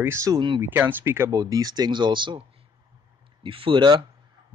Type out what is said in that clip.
Very soon we can speak about these things also. The further.